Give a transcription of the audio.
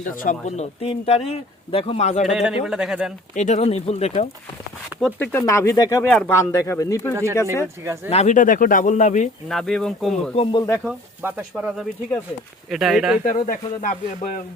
সম্পূর্ণ তিনটারই দেখো মাজাটা দেখো। এটা নিপলটা দেখা দেন। এটারও নিপুল দেখাও, প্রত্যেকটা নাভি দেখাবে আর বান দেখাবে। নিপুল ঠিক আছে, নিপল ঠিক আছে। নাভিটা দেখো, ডাবল নাভি, নাভি এবং কম্বল। কম্বল দেখো, বাতাস পারা যাবে, ঠিক আছে। এটা? এটারও দেখো যে নাভি।